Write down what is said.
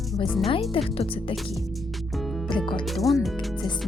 Ви знаєте, хто це такі? Прикордонники – це